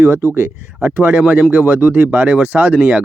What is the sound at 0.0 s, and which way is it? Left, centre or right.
Speech, right.